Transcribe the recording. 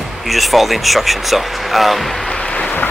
You just follow the instructions. So.